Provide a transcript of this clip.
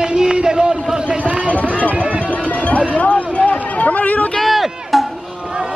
2位でゴール、そして第3 頑張れ、ひろき。